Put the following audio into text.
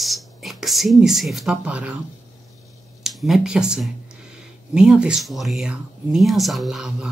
6:30-7 παρά με πιάσε μία δυσφορία, μία ζαλάδα.